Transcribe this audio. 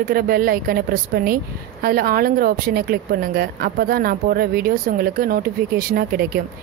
இருக்கிற பெல் ஐக்கனை ப்ரெஸ் பண்ணி அதில் ஆளுங்கிற ஆப்ஷனை கிளிக் பண்ணுங்கள். அப்போ தான் நான் போடுற வீடியோஸ் உங்களுக்கு நோட்டிஃபிகேஷனாக கிடைக்கும்.